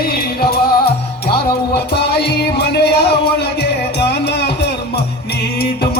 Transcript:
ಭೈರವ. ಯಾರವ್ವ ತಾಯಿ ಮನೆಯ ಒಳಗೆ ದಾನ ಧರ್ಮ ನೀಡು.